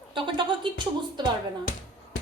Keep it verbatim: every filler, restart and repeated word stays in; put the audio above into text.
তখন তখন কিচ্ছু বুঝতে পারবে না।